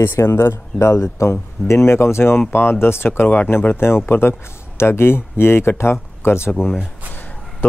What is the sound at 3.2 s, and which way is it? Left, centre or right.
Speech, left.